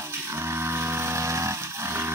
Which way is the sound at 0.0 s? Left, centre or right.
Right.